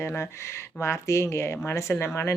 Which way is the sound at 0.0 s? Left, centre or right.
Left.